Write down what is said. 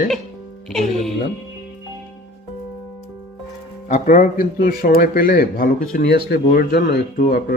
ঘড়িটা দিলাম। আপনারাও কিন্তু সময় পেলে ভালো কিছু নিয়ে আসলে বউয়ের জন্য একটু আপনারা।